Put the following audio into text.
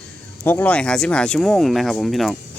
655 ชั่วโมงนะครับผมพี่น้อง